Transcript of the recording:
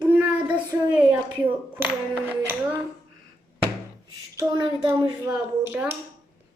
Bunlar da şöyle yapıyor, kullanılıyor. Şu tornavidamız var burada.